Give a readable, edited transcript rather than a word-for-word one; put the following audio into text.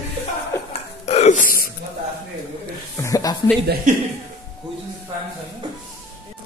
आफ्नै दाइ।